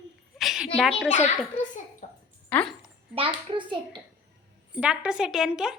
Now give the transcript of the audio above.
Doctor set. ಹಾಂ. Doctor set. Doctor set ಏನಕ್ಕೆ?